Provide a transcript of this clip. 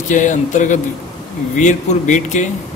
के अंतर्गत वीरपुर बीट के।